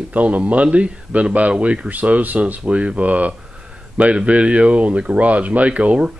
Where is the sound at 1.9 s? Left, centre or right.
Right.